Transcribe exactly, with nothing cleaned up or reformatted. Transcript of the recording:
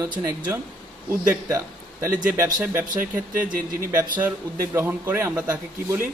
হচ্ছেন একজন উদ্যোক্তা। তাহলে যে ব্যবসায় ব্যবসার ক্ষেত্রে যে যিনি ব্যবসার উদ্যোগ গ্রহণ করে, আমরা তাকে কি বলি?